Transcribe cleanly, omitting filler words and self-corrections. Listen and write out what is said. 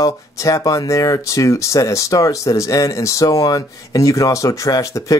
Tap on there to set as start, set as end, and so on. And you can also trash the picture.